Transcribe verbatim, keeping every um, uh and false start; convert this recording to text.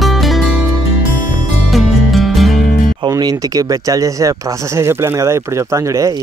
అవును, ఇంతకీ బెచ్చాలు చేసే ప్రాసెస్ చెప్పలేను కదా, ఇప్పుడు చెప్తాను చూడే.